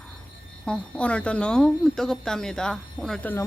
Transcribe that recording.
오늘도 너무 뜨겁답니다. 오늘도 너무.